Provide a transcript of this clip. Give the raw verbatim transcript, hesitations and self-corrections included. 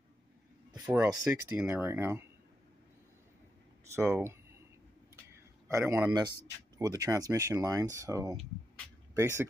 The four L sixty in there right now. So I didn't want to mess with the transmission line, so basically.